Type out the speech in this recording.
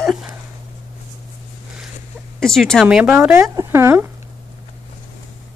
Did you tell me about it? Huh?